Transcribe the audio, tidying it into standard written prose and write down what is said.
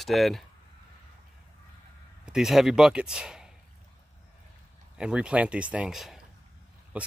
Instead, with these heavy buckets and replant these things. Let's